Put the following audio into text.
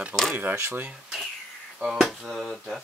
I believe, actually, of the Death.